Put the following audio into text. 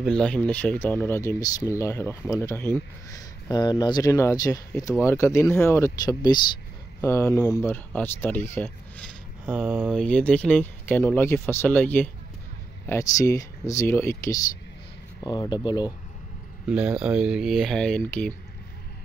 बिल्लाहिमिनश्शैतानिर्रजीम, बिस्मिल्लाहिर्रहमानिर्रहीम। नाज़रीन, आज इतवार का दिन है और 26 नवंबर आज तारीख़ है। ये देख लें, कैनोला की फसल है ये HC 021 और 00 ये है इनकी।